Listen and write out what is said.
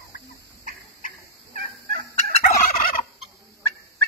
(no speech)